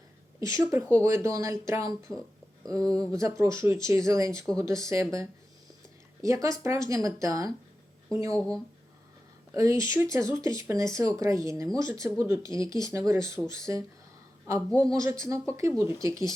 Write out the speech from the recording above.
І що приховує Дональд Трамп, запрошуючи Зеленського до себе? Яка справжня мета у нього? І що ця зустріч принесе Україні? Може, це будуть якісь нові ресурси, або, може, це навпаки будуть якісь